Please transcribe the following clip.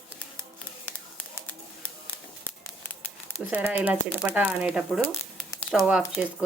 చూసారా, ఇలా చిటపట అనేటప్పుడు స్టవ్ ఆఫ్ చేసుకో.